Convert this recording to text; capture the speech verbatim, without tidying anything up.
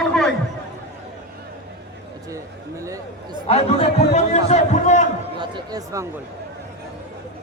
কই? হচ্ছে মেলে। আর দুটো ফুটবল নিয়ে এসো, ফুটবল। আছে এস বেঙ্গল।